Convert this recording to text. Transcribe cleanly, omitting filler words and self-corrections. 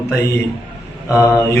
ಈ.